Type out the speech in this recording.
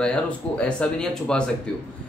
रहा है यार, उसको ऐसा भी नहीं आप छुपा सकते हो।